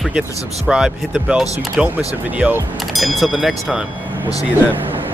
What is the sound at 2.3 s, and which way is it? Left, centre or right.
Speech, right.